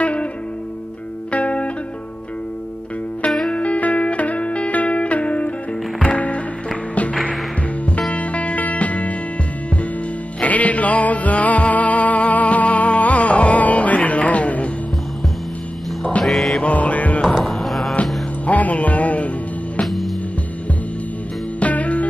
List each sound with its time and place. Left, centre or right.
0.0 s music: left
1.3 s music: left
3.3 s music: centre
3.5 s music: left
8.1 s music: left
10.4 s music: left
16.3 s music: centre
16.5 s music: left
17.6 s music: centre
18.5 s music: left
21.5 s music: left